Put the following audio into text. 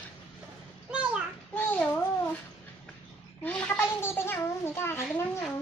Mayo. Mayo. Makapal yung dito niya, oh. Mika, ay, tingnan niyo, oh.